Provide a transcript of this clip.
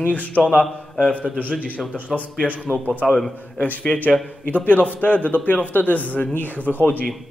Zniszczona. Wtedy Żydzi się też rozpierzchną po całym świecie i dopiero wtedy z nich wychodzi